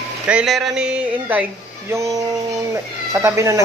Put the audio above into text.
Kay Lera ni Inday, yung katabi ng.